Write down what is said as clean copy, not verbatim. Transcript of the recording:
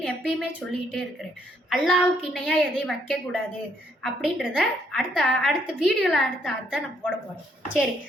எப்பயுமே சொல்லிக்கிட்டே இருக்கிறேன். அல்லாஹ்வுக்கு இணையாக எதையும் வைக்கக்கூடாது அப்படின்றத அடுத்த வீடியோவில் அடுத்து அதுதான் நான் போட போகிறேன். சரி.